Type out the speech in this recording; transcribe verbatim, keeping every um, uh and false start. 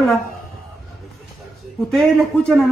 Hola. ¿Ustedes la escuchan a